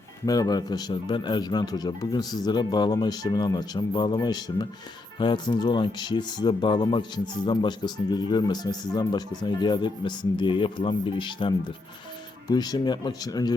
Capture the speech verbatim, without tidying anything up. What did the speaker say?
Merhaba arkadaşlar, ben Ercüment Hoca. Bugün sizlere bağlama işlemini anlatacağım. Bağlama işlemi, hayatınızda olan kişiyi size bağlamak için sizden başkasını gözü görmesin ve sizden başkasına biat etmesin diye yapılan bir işlemdir. Bu işlemi yapmak için önce